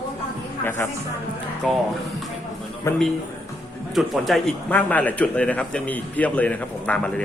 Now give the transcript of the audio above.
นะครับ ก็ มันมี จุดสนใจอีกมากมายหลายจุดเลยนะครับ ยังมีอีกเพียบเลยนะครับ ผมตามมาเลย.